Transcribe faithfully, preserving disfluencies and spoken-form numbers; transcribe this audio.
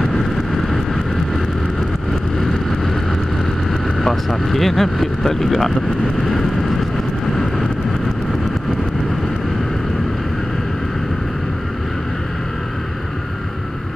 Passar aqui, né? Porque tá ligado.